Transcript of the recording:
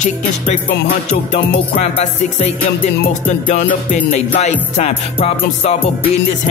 Chicken straight from Huncho, done more crime by 6 a.m. than most done done up in a lifetime. Problem solver, business.